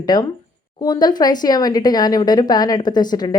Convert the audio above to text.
കിട്ടും. കൂന്തൽ ഫ്രൈ ചെയ്യാൻ വേണ്ടിയിട്ട് ഞാനിവിടെ ഒരു പാൻ അടുപ്പത്ത് വെച്ചിട്ടുണ്ട്.